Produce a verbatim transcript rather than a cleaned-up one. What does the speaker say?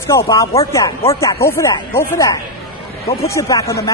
Go, Bob. Work that. Work that. Go for that. Go for that. Don't put your back on the mat.